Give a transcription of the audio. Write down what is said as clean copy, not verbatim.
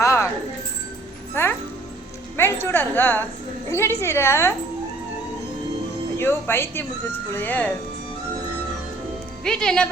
ஆ, மேல் சூடா இருக்கா? என்னடி செய்யற? ஐயோ, பைத்தியம் முடிச்சிருச்சு போலயே. வீட்டு என்ன?